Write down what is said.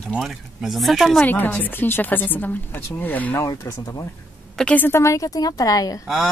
Santa Mônica? Mas eu nem achei Santa Mônica, mas o que a gente vai fazer em Santa Mônica? A gente não ia não ir pra Santa Mônica? Porque em Santa Mônica tem a praia.